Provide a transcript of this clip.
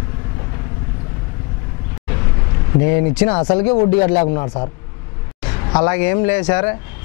నేను ఇచ్చిన అసలుకే వడ్డీ కట్టలేకున్నారు సార్. అలాగేం లేదు సార్.